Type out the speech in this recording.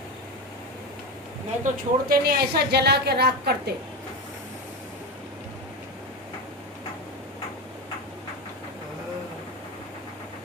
नहीं तो छोड़ते नहीं, ऐसा जला के राख करते।